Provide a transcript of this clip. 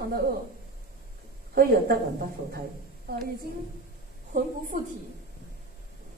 常的惡，虛弱得魂不附體。已經魂不附體。